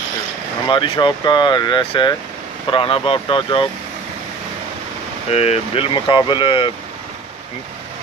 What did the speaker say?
हमारी शॉप का एड्रेस है पुराना बापटा चौक, बिल मुकाबल।